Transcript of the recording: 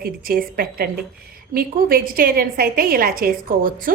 ఇది చేసి పెట్టండి. మీకు వెజిటేరియన్స్ అయితే ఇలా చేసుకోవచ్చు.